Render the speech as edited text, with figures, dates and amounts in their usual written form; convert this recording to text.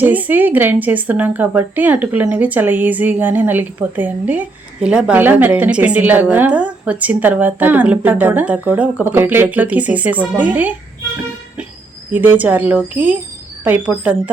చేసి గ్రైండ్ చేస్తున్నాం కాబట్టి అటుకులు అనేవి చాలా ఈజీగానే నలిగిపోతాయండి. ఇలా బాగా మెత్తని పిండిలాగా వచ్చిన తర్వాత అటుకుల పిండి అంతా కూడా ఒక ప్లేట్లోకి తీసేసుకోండి. ఇదే జార్లోకి పై పొట్టంతా.